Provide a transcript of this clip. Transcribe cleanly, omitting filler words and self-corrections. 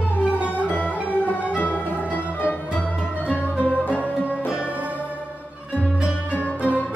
(no speech)